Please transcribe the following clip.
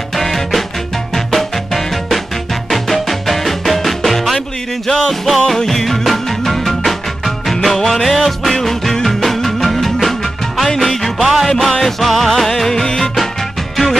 I'm bleeding just for you. No one else will do. I need you by my side to